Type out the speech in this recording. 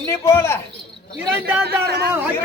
போல இரண்டாம் தாரமாக.